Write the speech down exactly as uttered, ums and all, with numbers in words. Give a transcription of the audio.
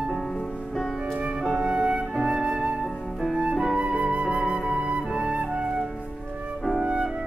(no speech)